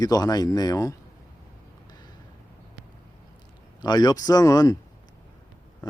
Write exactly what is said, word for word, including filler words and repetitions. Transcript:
여기도 하나 있네요. 아, 엽성은.